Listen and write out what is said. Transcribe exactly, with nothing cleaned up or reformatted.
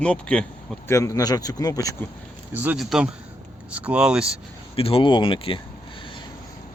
Кнопки, от я нажав цю кнопочку, і ззаді там склались підголовники.